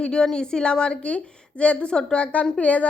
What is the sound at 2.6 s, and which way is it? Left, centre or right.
Speech, left.